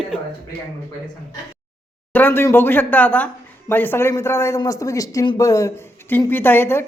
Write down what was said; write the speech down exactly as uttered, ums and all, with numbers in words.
मित्रांनो, तुम्ही बघू शकता, आता माझे सगळे मित्र आता इथं मस्तपैकी स्टिंग स्टिंग पित आहेत.